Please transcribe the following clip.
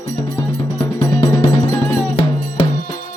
(no speech)